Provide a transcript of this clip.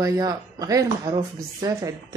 غير معروف بزاف عند.